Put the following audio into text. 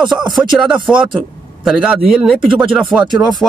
Só foi tirada a foto, tá ligado? E ele nem pediu pra tirar foto, tirou a foto.